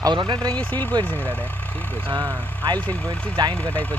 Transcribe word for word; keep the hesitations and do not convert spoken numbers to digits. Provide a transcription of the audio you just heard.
அவர் rotator எங்கேயும் seal போயிடுச்சுங்கிறாரு. Seal போயிடுச்சு. ஆ, oil seal போயிடுச்சு, ஜாயிண்ட் கட் ஆகி போச்சு.